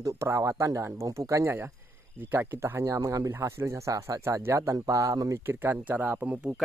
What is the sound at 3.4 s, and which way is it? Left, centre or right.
Speech, right.